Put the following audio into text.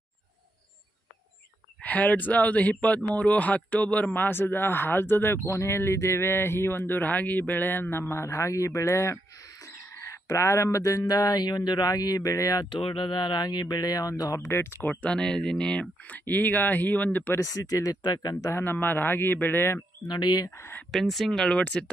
2023 October ಮಾಸದ ಅರ್ಧದ ಕೊನೆಯಲ್ಲಿದ್ದೇವೆ. ಈ ಒಂದು ರಾಗಿ ಬೆಳೆ, ನಮ್ಮ ರಾಗಿ ಬೆಳೆ ಪ್ರಾರಂಭದಿಂದ ಈ ಒಂದು ರಾಗಿ ಬೆಳೆಯ ತೋಟದ ರಾಗಿ ಬೆಳೆಯ ಒಂದು ಅಪ್ಡೇಟ್ಸ್ ಕೊಡ್ತಾನೇ ಇದ್ದೀನಿ. ಈಗ ಈ ಒಂದು ಪರಿಸ್ಥಿತಿಯಲ್ಲಿರ್ತಕ್ಕಂತಹ ನಮ್ಮ ರಾಗಿ ಬೆಳೆ ನೋಡಿ, ಫೆನ್ಸಿಂಗ್ ಅಳವಡಿಸಿರ್ತಕ್ಕಂಥ.